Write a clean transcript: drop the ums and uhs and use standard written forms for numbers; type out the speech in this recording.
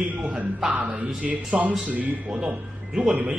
力度很大的一些双11活动。如果你们